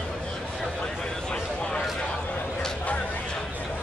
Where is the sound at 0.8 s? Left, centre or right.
Centre.